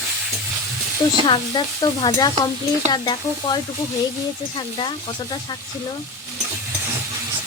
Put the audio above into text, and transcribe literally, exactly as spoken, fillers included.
তো শাকটার তো ভাজা কমপ্লিট। আর দেখো কয়টুকু হয়ে গিয়েছে শাকটা, কতটা শাক ছিল।